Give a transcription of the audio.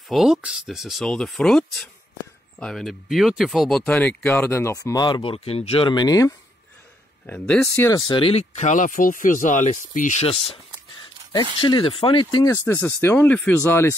Folks, this is all the fruit. I'm in a beautiful botanic garden of Marburg in Germany. And this here is a really colorful Physalis species. Actually, the funny thing is this is the only Physalis